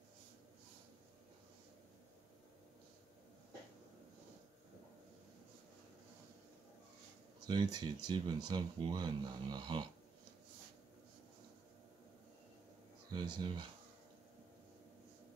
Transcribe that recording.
这一题基本上不会很难了哈。所以先。